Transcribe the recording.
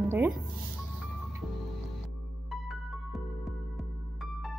అండి.